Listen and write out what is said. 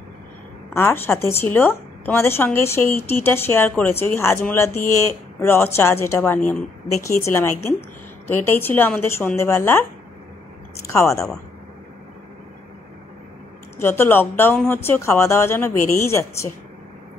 আর সাথে ছিল তোমাদের সঙ্গে সেই টিটা শেয়ার করেছে, ওই হাজমোলা দিয়ে র চা যেটা বানিয়ে দেখিয়েছিলাম একদিন। তো এটাই ছিল আমাদের সন্ধেবেলার খাওয়া দাওয়া। যত লকডাউন হচ্ছে খাওয়া দাওয়া যেন বেড়েই যাচ্ছে।